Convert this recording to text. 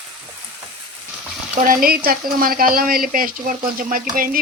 చూడండి చక్కగా మనకు అల్లం వెల్లుల్లి పేస్ట్ కూడా కొంచెం మగ్గిపోయింది.